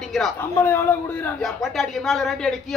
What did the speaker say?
சம்பளம் எவ்வளவு கொடுக்குறாங்க? என் பொண்டாட்டிக்கு மேல 2 அடி.